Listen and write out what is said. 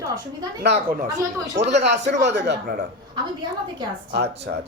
অসুবিধা নেই? না, কোনো অসুবিধা আমি হয়তো ওই নেই। কোথা থেকে আসছেন, কোথা থেকে আপনারা? আমি বেহালা থেকে আসছি। আচ্ছা।